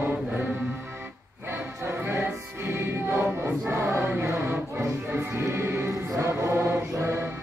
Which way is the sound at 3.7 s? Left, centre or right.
Right.